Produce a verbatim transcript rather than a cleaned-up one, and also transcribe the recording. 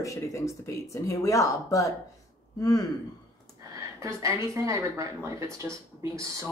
Shitty things to Pete's, and here we are, but hmm. If there's anything I regret in life, it's just being so